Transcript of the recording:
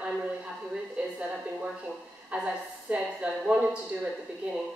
I'm really happy with is that I've been working, as I said that I wanted to do at the beginning.